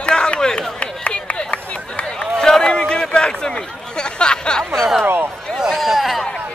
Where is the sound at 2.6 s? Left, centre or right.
Left.